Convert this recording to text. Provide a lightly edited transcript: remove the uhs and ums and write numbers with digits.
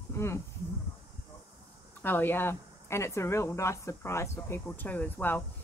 Oh yeah, and it's a real nice surprise for people too as well.